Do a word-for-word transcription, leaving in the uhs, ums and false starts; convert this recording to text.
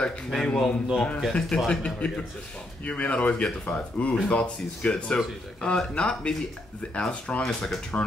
May well not get to five mana against this one. You may not always get to five. Ooh, Thoughtseize, good. So, Thoughtseize, okay. uh, not maybe as strong as like a turn.